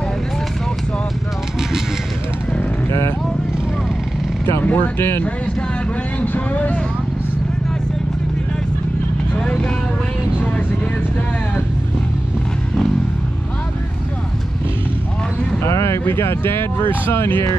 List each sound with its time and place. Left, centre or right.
4.6 s speech: left
4.9 s speech: left
6.2 s speech: left
16.1 s speech: left